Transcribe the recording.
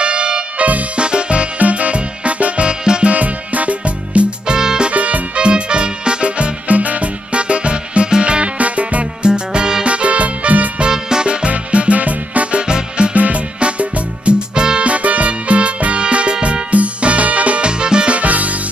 (no speech)